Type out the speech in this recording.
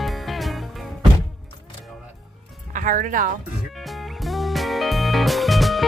I heard it all.